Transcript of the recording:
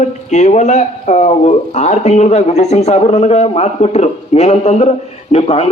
ಕೇವಲ 6 ತಿಂಗಳದಾಗ ವಿಜಯ್ ಸಿಂಗ್ ಸಾಹೇಬ್ರು ನನಗ ಮಾತು ಕೊಟ್ಟಿರು. ಏನಂತಂದ್ರ ನೀವು ಕಾಂಗ್ರೆಸ್.